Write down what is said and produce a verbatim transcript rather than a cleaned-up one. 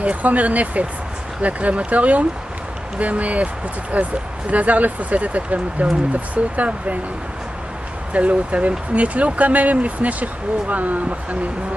חומר נפץ לקרמטוריום, והם, אז זה עזר לפוצץ את הקרמטוריום, תפסו אותם ותלו אותם. הם נתלו כמה ימים לפני שחרור המחנה.